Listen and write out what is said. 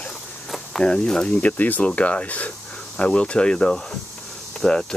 And you know, you can get these little guys. I will tell you though that